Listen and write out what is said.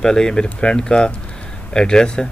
पहले ये मेरे फ्रेंड का एड्रेस है।